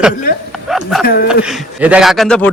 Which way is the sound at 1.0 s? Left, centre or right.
Left.